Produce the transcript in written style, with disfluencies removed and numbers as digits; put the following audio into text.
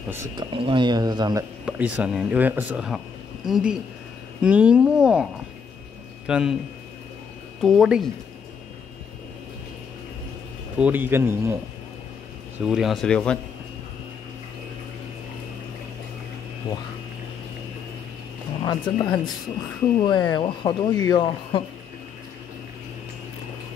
我是刚刚也是长的112年6月22号，尼莫跟多利，多利跟尼莫，15点26分。哇，哇，真的很舒服哎，哇，好多鱼哦。